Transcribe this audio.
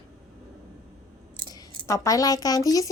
ต่อไปรายการที่